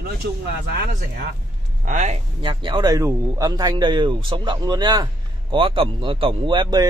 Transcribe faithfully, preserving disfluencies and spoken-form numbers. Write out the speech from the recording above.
Nói chung là giá nó rẻ. Đấy, nhạc nhẽo đầy đủ, âm thanh đầy đủ, sống động luôn nhá. Có cổng cổng u ét bê.